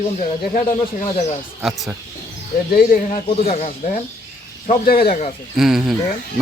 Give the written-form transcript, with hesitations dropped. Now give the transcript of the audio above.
এরকম জায়গা, যেখানে টানবো সেখানে জায়গা আছে। আচ্ছা। যেই দেখেন কত জায়গা আছে, দেখেন সব জায়গায় জায়গা আছে। হুম হুম। দেখেন।